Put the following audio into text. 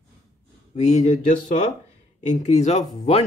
We just saw increase of 1